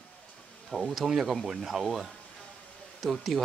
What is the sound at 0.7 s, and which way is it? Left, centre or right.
Speech, centre.